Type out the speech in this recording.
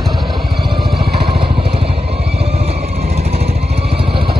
(no speech)